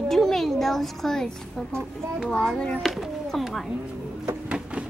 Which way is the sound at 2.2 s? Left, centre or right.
Centre.